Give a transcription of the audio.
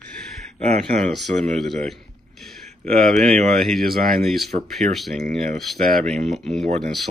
Kind of in a silly mood today. But anyway, he designed these for piercing, you know, stabbing more than